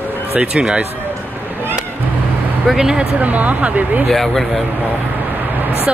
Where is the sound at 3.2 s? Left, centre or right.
Right.